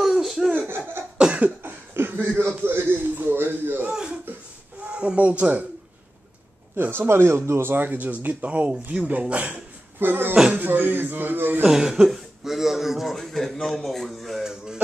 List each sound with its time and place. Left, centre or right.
0.0 s laughter: centre
0.6 s laughter: right
1.1 s cough: centre
1.6 s cough: right
2.1 s speech: right
2.6 s a man's voice: right
3.9 s a sound: centre
4.8 s speech: right
6.8 s speech: right
7.7 s a man's voice: right
9.9 s speech: right
11.6 s a man's voice: centre
13.7 s a sound: centre